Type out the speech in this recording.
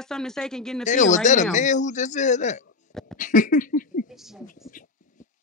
Something to say can get in the field right Damn, was that a now. man who just said that?